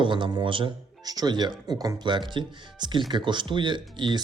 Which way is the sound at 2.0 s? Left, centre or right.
Right.